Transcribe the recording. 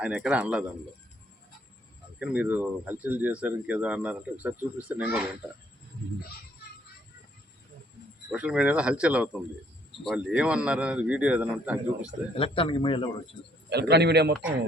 ఆయన ఎక్కడ అనలేదు అందులో. అందుకని మీరు హల్చల్ చేశారు ఇంకేదో అన్నారంటే ఒకసారి చూపిస్తే నేను కూడా వింటా. సోషల్ మీడియాలో హల్చల్ అవుతుంది, వాళ్ళు ఏమన్నారు అనేది వీడియో ఏదైనా ఉంటే నాకు చూపిస్తే. ఎలక్ట్రానిక్ మీడియాలో కూడా వచ్చింది sir. Electronic media మొత్తం.